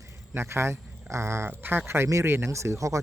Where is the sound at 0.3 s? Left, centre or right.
Right.